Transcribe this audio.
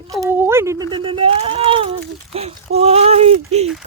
โอ้ย นี่ โอ้ย